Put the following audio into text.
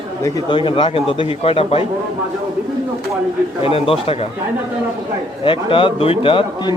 দেখি তো এখানে রাখেন তো, দেখি কয়টা পাই। এই নেন 10 টাকা। একটা, দুইটা, তিন।